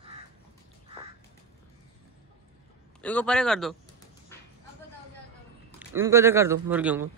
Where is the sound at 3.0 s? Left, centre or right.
Centre.